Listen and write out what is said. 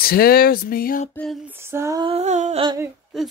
Tears me up inside.